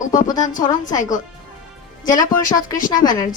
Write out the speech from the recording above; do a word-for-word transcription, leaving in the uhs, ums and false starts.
উপপ্রধান শরণ সাইগল, জেলা পরিষদ কৃষ্ণা ব্যানার্জি।